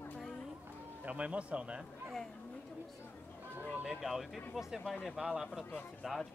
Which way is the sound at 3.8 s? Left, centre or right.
Centre.